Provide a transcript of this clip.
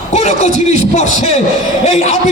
কোনো কিছুর স্পর্শে এই।